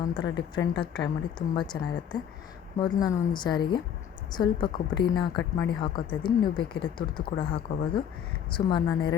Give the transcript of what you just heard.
ಒಂಥರ ಡಿಫ್ರೆಂಟಾಗಿ ಟ್ರೈ ಮಾಡಿ, ತುಂಬ ಚೆನ್ನಾಗಿರುತ್ತೆ. ಮೊದಲು ನಾನು ಒಂದು ಜಾರಿಗೆ ಸ್ವಲ್ಪ ಕೊಬ್ಬರಿನ ಕಟ್ ಮಾಡಿ ಹಾಕೋತಾ ಇದ್ದೀನಿ. ನೀವು ಬೇಕಿದ್ರೆ ತುರಿದು ಕೂಡ ಹಾಕೋಬೋದು. ಸುಮಾರು ನಾನು